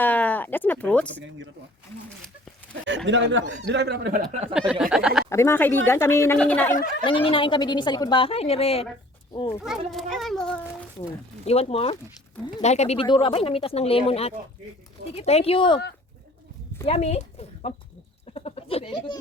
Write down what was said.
That's not fruits. Hindi na kayo pinapaniwala. Abi mga kaibigan, kami nanginginain kami din sa likod bahay ni Re. I want more. You want more? Dahil kay Bibi Duro, abay, namitas ng lemon at. Thank you. Yummy.